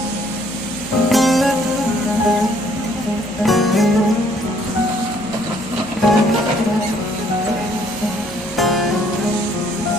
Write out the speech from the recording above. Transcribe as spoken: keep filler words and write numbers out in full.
(no speech)